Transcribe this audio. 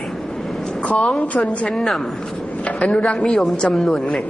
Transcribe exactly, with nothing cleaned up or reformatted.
ของชนชั้นนำอนุรักษ์นิยมจำนวนหนึ่ง